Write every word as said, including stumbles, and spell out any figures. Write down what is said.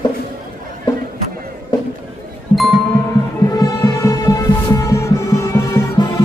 (no speech)